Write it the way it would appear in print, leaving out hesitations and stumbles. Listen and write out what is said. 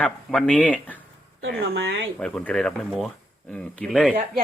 ครับวันนี้ ต้มหน่อไม้ ไว้คุณก็ได้รับแม่หมูกินเลย อย่า